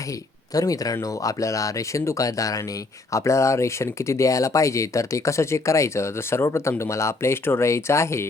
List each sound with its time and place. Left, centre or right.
0.5 s speech: left